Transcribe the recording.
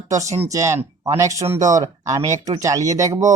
Shinchan, অনেক সুন্দর, আমি একটু চালিয়ে দেখবো।